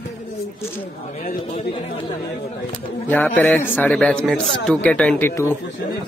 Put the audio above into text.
यहाँ पर है सारे बैचमेट्स 2K22।